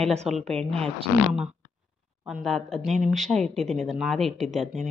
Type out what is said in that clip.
ಮೇಲೆ ಸ್ವಲ್ಪ ಎಣ್ಣೆ ಹಚ್ಚಿ ನಾನು ಒಂದು 15 ನಿಮಿಷ ಇಟ್ಟಿದ್ದೀನಿ. ಇದನ್ನು ನಾದೇ ಇಟ್ಟಿದ್ದೆ 15.